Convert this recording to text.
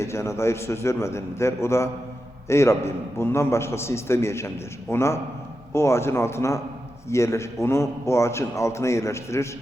Dair söz vermedin mi der. O da ey Rabbim, bundan başkasını istemeyeceğim der. Onu o ağacın altına yerleştirir.